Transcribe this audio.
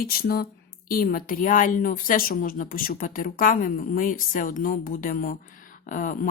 І матеріально, все, що можна пощупати руками, ми все одно будемо.